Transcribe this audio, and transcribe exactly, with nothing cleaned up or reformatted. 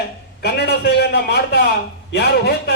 ಕನ್ನಡ ಸೇವೆಯನ್ನ ಮಾಡ್ತಾ ಯಾರು ಹೋಗ್ತಾರೆ.